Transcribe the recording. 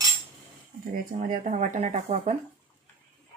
तर याच्यामध्ये आता हा वाटाणा टाकू आपण.